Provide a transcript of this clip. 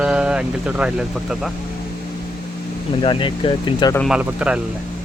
Angle तेवढं राहिलेलं आहे फक्त आता, म्हणजे आणि एक 3-4 टन माल फक्त राहिलेला आहे.